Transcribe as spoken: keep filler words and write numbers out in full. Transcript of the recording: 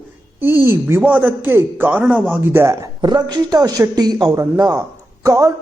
ಈ ವಿವಾದಕ್ಕೆ ಕಾರಣವಾಗಿದೆ. ರಕ್ಷಿತಾ ಶೆಟ್ಟಿ ಅವರನ್ನ ಕಾರ್.